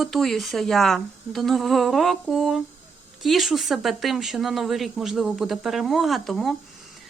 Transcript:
Готуюся я до Нового року, тішу себе тим, що на Новий рік, можливо, буде перемога, тому.